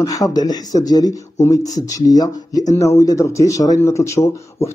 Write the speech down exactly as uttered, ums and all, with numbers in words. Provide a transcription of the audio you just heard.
نحافظ على الحساب ديالي وما يتسدش ليا، لأنه الا ضربتيه شهرين ولا ثلاث شهور.